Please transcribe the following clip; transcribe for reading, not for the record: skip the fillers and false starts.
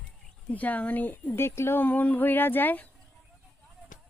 যা মানে দেখলেও মন ভইরা যায়।